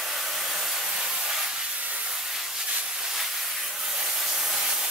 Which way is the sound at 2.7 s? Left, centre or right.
Centre.